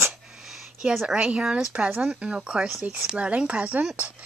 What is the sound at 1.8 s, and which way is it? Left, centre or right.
Speech, right.